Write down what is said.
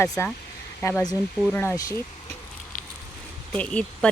असा या बाजून पूर्ण अशी ते इथपर्यंत.